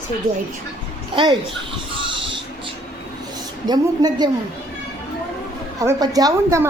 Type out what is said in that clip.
જો આવી ગયું. એ જમવું કે નથી જમવું? હવે પછી જાવું ને તમારે.